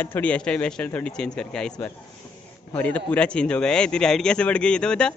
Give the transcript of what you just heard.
थोड़ी hair style versatile थोड़ी change करके आया इस बार, और ये तो पूरा चेंज हो गया है। तेरी हाइट कैसे बढ़ गई है तो बता।